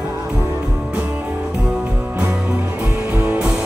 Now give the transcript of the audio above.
(no speech)